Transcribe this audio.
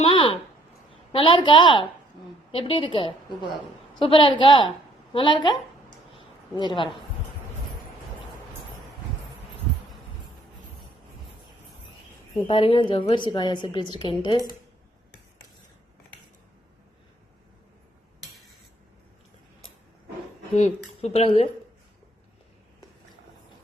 அம்மா நல்லா இருக்கா? எப்படி இருக்கு? சூப்பராக இருக்கா? நல்லா இருக்கா? சரி வரேன். இங்க பாருங்க, ஜவ்வரிசி பாயாசம் எப்படி வச்சிருக்கேன்ட்டு. சூப்பராக இருக்குது.